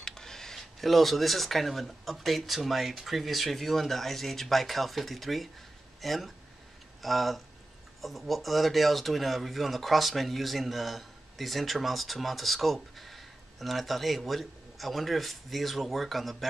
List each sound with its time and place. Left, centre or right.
0.0 s speech: centre